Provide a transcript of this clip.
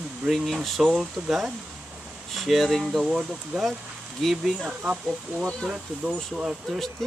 Bringing soul to God, sharing the word of God, giving a cup of water to those who are thirsty.